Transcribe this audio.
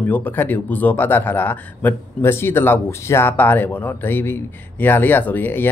မျိုးပုခက်တွေကိုပူဇော်ပသထားတာမရှိတလောက်ကိုရှားပါတယ်ပေါ့နော်။ဒီနေရာလေးကဆိုရင်အရ